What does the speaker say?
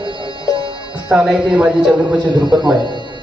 स्थान आहे ते माझी चंद्रपूरचे धुरपत माय.